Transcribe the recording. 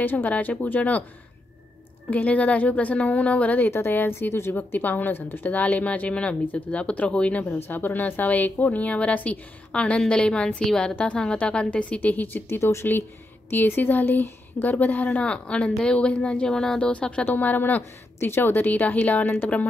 शंकराचे पूजन गेले सदाशिव प्रसन्न होऊन वर देत तयांसी तुझी भक्ती पाहून संतुष्ट झाले माझे मन. मीच तुझा पुत्र होईन भरोसा पूर्ण असावा कोणी यावरासी. आनंदले मानसी वार्ता सांगता कांतेसी तेही चित्ती तोषली तियेसी झाली गर्भधारणा. आनंदले उभयतांचे मन तो साक्षात उमारमण तिच्या उदरी राहिला अनंत ब्रह्म.